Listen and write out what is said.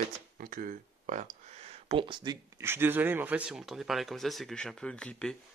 Donc voilà. Bon, je suis désolé, mais en fait, si vous m'entendez parler comme ça, c'est que je suis un peu grippé.